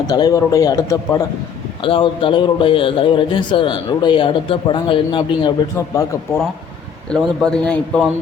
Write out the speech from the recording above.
தலைவருடைய அடுத்த படம், அதாவது தலைவர் ரஜினி சாருடைய அடுத்த படங்கள் என்ன அப்படிங்கிற அப்டேட்ஸ் தான் பார்க்க போகிறோம். இதில் வந்து பார்த்திங்கன்னா இப்போ வந்து.